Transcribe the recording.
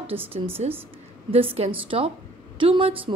Distances. This can stop too much smoke.